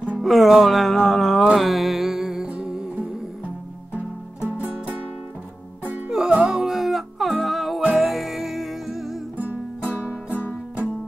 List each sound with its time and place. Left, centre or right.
0.2 s speech: centre
1.5 s music: centre
2.4 s music: centre
6.0 s music: centre